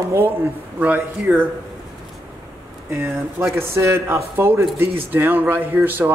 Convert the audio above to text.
Walton right here, and like I said, I folded these down right here so